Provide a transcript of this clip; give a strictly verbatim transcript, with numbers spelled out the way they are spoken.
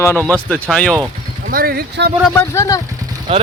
મસ્ત છાંયો. અમારી રિક્ષા બરોબર છે ને? અરે.